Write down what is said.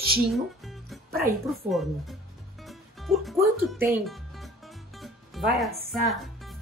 Para ir pro forno. Por quanto tempo vai assar?